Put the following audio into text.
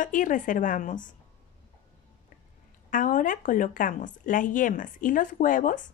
Y reservamos. Ahora colocamos las yemas y los huevos.